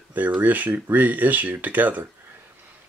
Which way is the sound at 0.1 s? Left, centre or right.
Right.